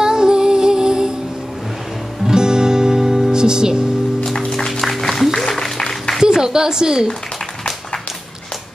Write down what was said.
你。谢谢。这首歌是。